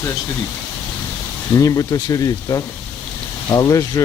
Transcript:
Це шериф. Нібито шериф, так? Але ж.